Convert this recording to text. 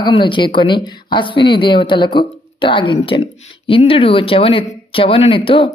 భాగమును చేకొని అశ్విని దేవతలకు త్రాగించెను. ఇంద్రుడు చ్యవనునితో.